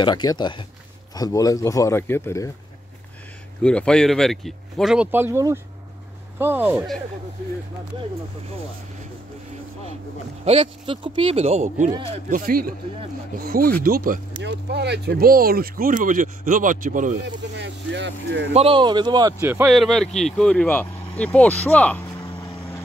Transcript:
Rakieta. Pan Bolesław ma rakietę, nie? Kurwa, fajerwerki. Możemy odpalić, Boluś? Chodź. A jak to kupimy nowo, kurwa. Do chwili. No chuj w dupę. Nie odpalaj cię. No Boluś, kurwa, będzie. Zobaczcie, panowie. Panowie, zobaczcie. Fajerwerki, kurwa. I poszła.